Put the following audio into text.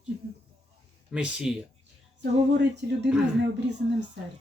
Месія. Це говорить людина з необрізаним серцем.